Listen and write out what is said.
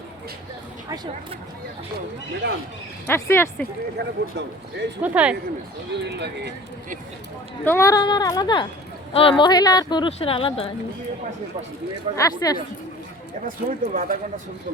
আসছি আসছি। কোথায়? তোমার আমার আলাদা? ও, মহিলা আর পুরুষের আলাদা। আসছি আসছি। এবার ছবি তুলবো, আধা ঘন্টা ছবি তুলবো।